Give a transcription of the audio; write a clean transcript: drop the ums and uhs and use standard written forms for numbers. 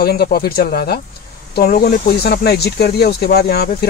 का प्रॉफिट चल रहा था, तो हम लोगों ने पोजीशन अपना एग्जिट कर दिया। उसके बाद यहाँ पे फिर।